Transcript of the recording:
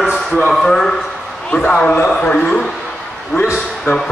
To affirm with our love for you, wish the.